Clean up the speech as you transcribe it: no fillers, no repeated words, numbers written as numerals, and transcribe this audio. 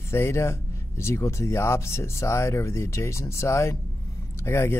Theta is equal to the opposite side over the adjacent side. I got to get